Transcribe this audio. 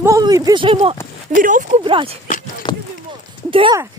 Мовою біжимо вірьовку брати. Де?